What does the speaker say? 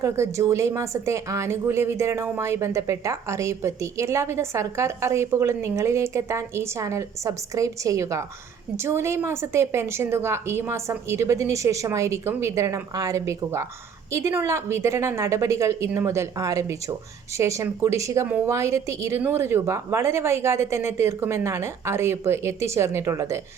July മാസത്തെ ആനുകൂല്യ വിതരണവുമായി ബന്ധപ്പെട്ട അറിയിപ്പെത്തി. എല്ലാവിധ സർക്കാർ അറിയിപ്പുകളും നിങ്ങളിലേക്കെത്താൻ ഈ ചാനൽ സബ്സ്ക്രൈബ് ചെയ്യുക. ജൂലൈ മാസത്തെ പെൻഷൻ തുക ഈ മാസം 20-ന് ശേഷമായിരിക്കും വിതരണം ആരംഭിക്കുക. ഇതിനുള്ള വിതരണ നടപടികൾ ഇന്നു മുതൽ ആരംഭിച്ചു. ശേഷം കുടിശ്ശിക 3200 രൂപ വളരെ വൈകാതെ തന്നെ തീർക്കുമെന്നാണ് അറിയിപ്പ് എത്തിച്ചേർന്നിട്ടുള്ളത്.